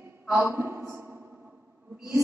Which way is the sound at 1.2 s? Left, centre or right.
Centre.